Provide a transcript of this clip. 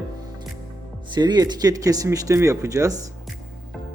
Seri etiket kesim işlemi yapacağız.